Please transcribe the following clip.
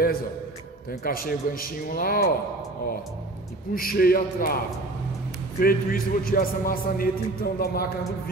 Beleza? Então encaixei o ganchinho lá, ó, e puxei a trava. Feito isso, eu vou tirar essa maçaneta então da máquina do